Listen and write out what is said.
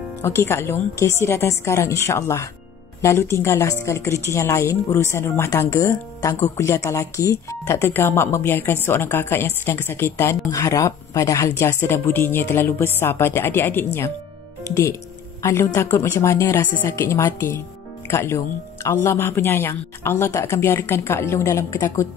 Okey Kak Long, Casey datang sekarang insya-Allah. Lalu tinggallah segala kerja yang lain, urusan rumah tangga, tangguh kuliah talaki. Tak tegar mak membiarkan seorang kakak yang sedang kesakitan mengharap, padahal jasa dan budinya terlalu besar pada adik-adiknya. Dek, Along takut macam mana rasa sakitnya mati. Kak Long, Allah Maha Penyayang. Allah tak akan biarkan Kak Long dalam ketakutan.